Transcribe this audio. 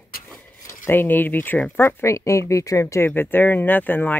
They need to be trimmed. Front feet need to be trimmed too, but they're nothing like